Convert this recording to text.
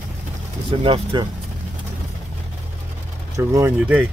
It's enough to ruin your day.